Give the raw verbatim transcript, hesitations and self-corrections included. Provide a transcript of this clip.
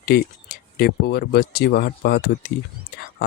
T डेपोवर बसची वाट पाहत होती.